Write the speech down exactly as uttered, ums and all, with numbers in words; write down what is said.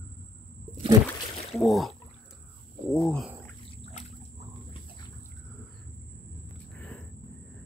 Wow. Wow.